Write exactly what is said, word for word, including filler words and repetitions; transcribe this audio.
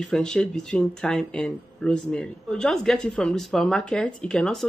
Differentiate between thyme and rosemary. So just get it from the supermarket. You can also